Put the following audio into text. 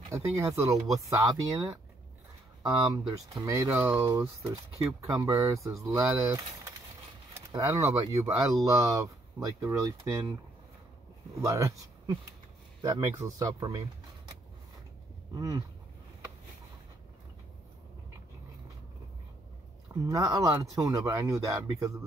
I think it has a little wasabi in it. There's tomatoes, there's cucumbers, there's lettuce. And I don't know about you, but I love the really thin lettuce. That makes this up for me. Not a lot of tuna, but I knew that because of the